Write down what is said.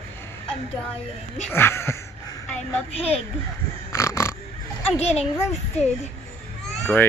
I'm dying. I'm a pig. I'm getting roasted. Great.